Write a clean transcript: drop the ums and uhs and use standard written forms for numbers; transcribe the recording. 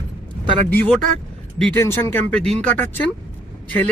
তারা D voter, detention ক্যাম্পে দিন কাটাচ্ছেন। ছেলে।